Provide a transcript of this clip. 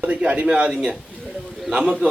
போதைக்கு அடிமையாகாதீங்க. நமக்கு.